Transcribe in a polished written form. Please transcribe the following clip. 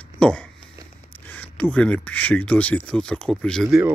No, tukaj ne piše, kdo si je to tako prizadeval.